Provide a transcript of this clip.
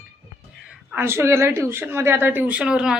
अंशू गेला ट्युशनमध्ये. आता ट्युशनवरून.